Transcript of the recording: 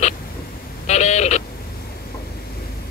Order.